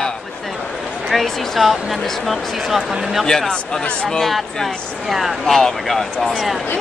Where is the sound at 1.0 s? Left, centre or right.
Centre.